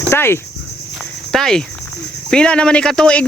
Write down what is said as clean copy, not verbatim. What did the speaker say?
Tay. Tay. Pila naman ni katuig?